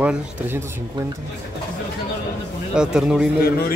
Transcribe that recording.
Igual, 350. Ah, ternurina.